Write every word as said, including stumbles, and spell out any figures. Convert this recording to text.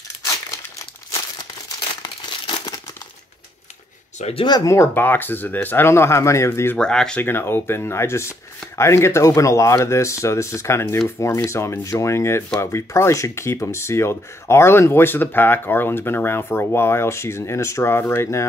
So I do have more boxes of this. I don't know how many of these we're actually gonna open. I just, I didn't get to open a lot of this, so this is kinda new for me, so I'm enjoying it, but we probably should keep them sealed. Arlinn, Voice of the Pack. Arlinn's been around for a while. She's in Innistrad right now.